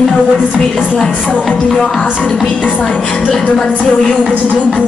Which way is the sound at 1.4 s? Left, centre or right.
Centre.